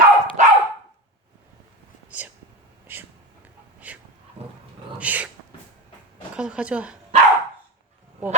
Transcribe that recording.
슉, 슉, 슉, 슉. 가서 가져와. 와.